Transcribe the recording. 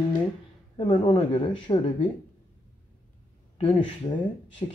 Mi? Hemen ona göre şöyle bir dönüşle şekil.